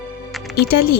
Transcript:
Italy.